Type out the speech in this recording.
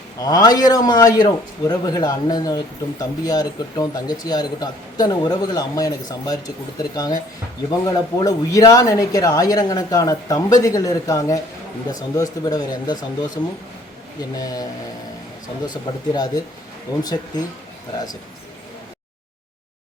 ஆயிரம் ஆயிரம் உறவுகளை, அண்ணனாக இருக்கட்டும், தம்பியாக இருக்கட்டும், தங்கச்சியாக இருக்கட்டும், அத்தனை உறவுகளை அம்மா எனக்கு சம்பாரித்து கொடுத்துருக்காங்க. இவங்களை போல் உயிராக நினைக்கிற ஆயிரக்கணக்கான தம்பதிகள் இருக்காங்க. இந்த சந்தோஷத்தை விட வேறு எந்த சந்தோஷமும் என்னை சந்தோஷப்படுத்திராது. ஓம் சக்தி பராசக்தி.